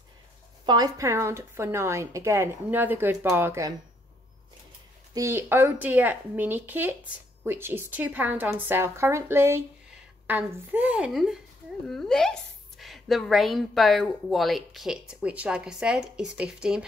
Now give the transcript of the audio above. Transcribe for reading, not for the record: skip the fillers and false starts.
£5 for 9. Again, another good bargain. The Ohhdeer mini kit, which is £2 on sale currently. And then this, the rainbow wallet kit, which, like I said, is £15.